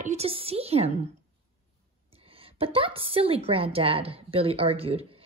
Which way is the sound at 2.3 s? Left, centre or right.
Centre.